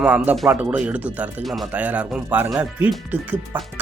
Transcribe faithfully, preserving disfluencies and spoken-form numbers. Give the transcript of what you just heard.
அந்த பிளாட்டு கூட எடுத்து தரத்துக்கு நம்ம தயாராக இருக்கோம். பாருங்கள், வீட்டுக்கு பக்க.